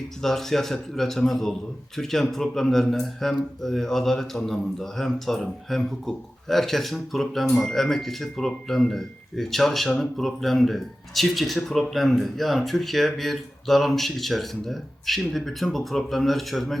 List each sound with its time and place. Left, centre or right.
0.2 s speech: centre